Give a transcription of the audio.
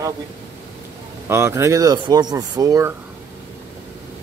Help you? Can I get the 4 for 4?